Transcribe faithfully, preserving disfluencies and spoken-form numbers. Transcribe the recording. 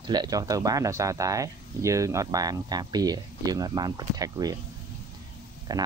ធ្លាក់ចុះទៅបានដោយសារតែយើងអត់បានការពារយើងអត់បាន protect វា។